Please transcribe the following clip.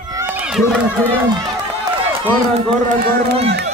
Corra, corra. Corra, corra, corra.